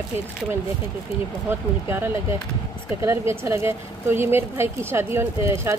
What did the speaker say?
फिर इसको मैंने देखा क्योंकि ये बहुत मुझे प्यारा लगा है, इसका कलर भी अच्छा लगा है। तो ये मेरे भाई की शादी।